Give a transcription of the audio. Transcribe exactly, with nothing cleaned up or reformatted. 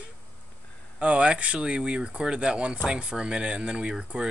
Oh, actually, we recorded that one thing for a minute, and then we recorded.